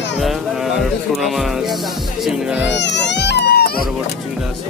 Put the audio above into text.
আর টোনা মাছ, চিংড়া, বড় বড় চিংড়া আছে।